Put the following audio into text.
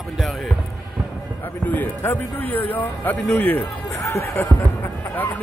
Down here. Happy New Year. Happy New Year, y'all. Happy New Year. Happy